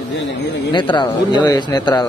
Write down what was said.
Netral. Ya wis netral.